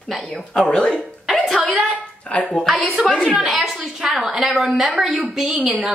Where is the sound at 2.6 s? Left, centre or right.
Centre.